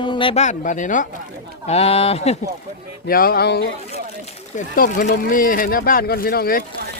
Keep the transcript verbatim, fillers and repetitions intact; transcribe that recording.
ในบ้านบัดนี้เนาะ อ่า เดี๋ยวเอา ต้มขนมมีให้ในบ้านก่อนพี่น้องเอ้ย.